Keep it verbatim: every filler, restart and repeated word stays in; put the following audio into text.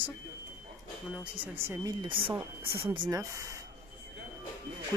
On a aussi celle-ci à mille cent soixante-dix-neuf.